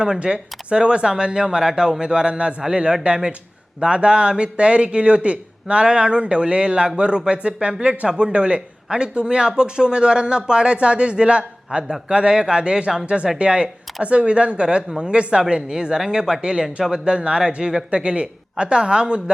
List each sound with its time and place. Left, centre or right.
0.0 s a man's voice: right